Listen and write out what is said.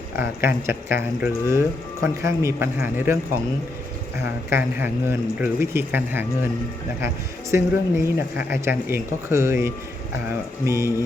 การจัดการหรือค่อนข้างมีปัญหาในเรื่องของ การหาเงินหรือวิธีการหาเงินนะคะ ซึ่งเรื่องนี้นะคะอาจารย์เองก็เคย มี